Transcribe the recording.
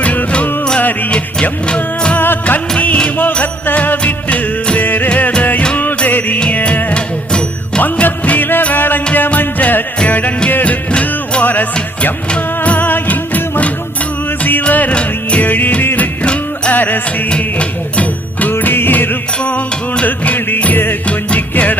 முழுதும் அறிய எம்மா கன்னி முகத்தை விட்டு வேறெதையும் தெரிய. வங்கத்தில விளைஞ்ச மஞ்ச கிழங்கெடுத்து உரசி எம்மா இங்கு மங்கும் பூசி வரும் எழிலிருக்கும் அரசி. குடியிருப்போம் குண்டு கிளிய கொஞ்சி.